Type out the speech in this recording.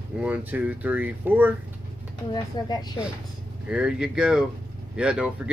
1, 2, 3, 4. We also got shirts. Here you go. Yeah, don't forget.